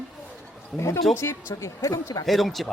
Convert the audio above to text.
북문 쪽? 해동집 저기 해동집 앞. 해동집.